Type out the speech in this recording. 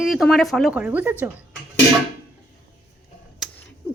দিদি তোমারে ফলো করে, বুঝেছো?